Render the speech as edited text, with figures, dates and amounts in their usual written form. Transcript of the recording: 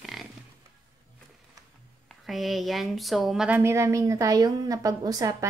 Yan. Okay, yan. So, marami-rami na tayong napag-usapan.